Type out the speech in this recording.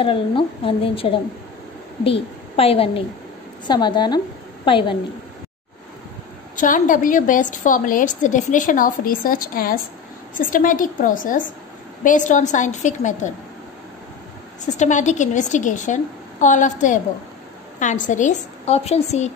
ఆధారాలను అందించడం. D పైవన్నీ. సమాధానం పైవన్నీ. John W. Best formulates the definition of research as systematic process based on scientific method, systematic investigation, all of the above. Answer is option C.